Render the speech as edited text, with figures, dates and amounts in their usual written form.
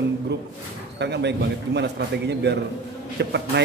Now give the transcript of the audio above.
Grup sekarang kan banyak banget. Gimana strateginya biar cepat naik?